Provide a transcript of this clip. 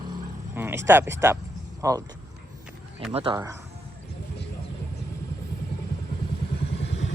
Stop, stop. Hold. May motor.